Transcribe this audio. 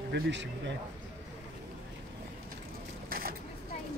Bellissimo, dai.